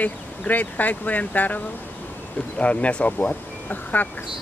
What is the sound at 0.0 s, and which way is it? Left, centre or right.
Speech, left.